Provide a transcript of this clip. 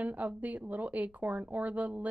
Of the little acorn or the